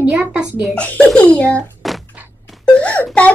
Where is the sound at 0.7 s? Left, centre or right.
Centre.